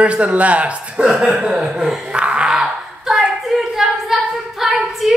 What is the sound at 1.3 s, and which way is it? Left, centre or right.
Speech, centre.